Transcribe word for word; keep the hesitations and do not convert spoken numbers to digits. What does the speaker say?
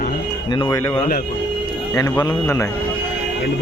నిన్ను పోయలేవా? ఎన్ని పనుల మీద ఉన్నాయి? రెండు.